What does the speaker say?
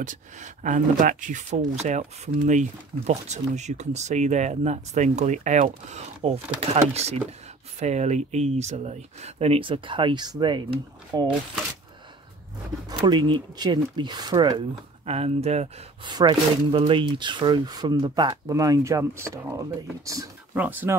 And the battery falls out from the bottom, as you can see there, and that's then got it out of the casing fairly easily. Then it's a case then of pulling it gently through and threading the leads through from the back, the main jump starter leads. Right, so now